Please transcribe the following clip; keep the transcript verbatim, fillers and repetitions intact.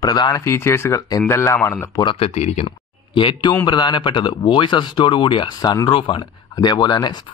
പ്രധാന ഫീച്ചേഴ്സുകൾ എന്തെല്ലാമാണെന്ന് പുറത്തെത്തിയിരിക്കുന്നു. ഏറ്റവും പ്രധാനപ്പെട്ടത് വോയിസ് അസിസ്റ്റോട് കൂടിയ സൺറൂഫാണ്. അതേപോലെ തന്നെ.